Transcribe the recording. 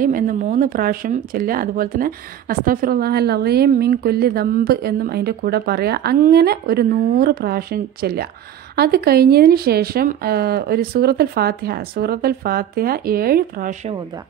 എന്ന് 3 പ്രാവശ്യം ചെല്ലുക. അതുപോലെ തന്നെ അസ്തഗ്ഫിറുല്ലാഹൽ അളീം മിൻ കുല്ലി ദംബ് എന്നും അതിന്റെ കൂടെ പറയുക. അങ്ങനെ ഒരു 100 പ്രാവശ്യം ചെല്ലുക. അത് കഴിഞ്ഞതിന് ശേഷം ഒരു സൂറത്തുൽ ഫാത്തിഹ 7 പ്രാവശ്യം ഓതുക.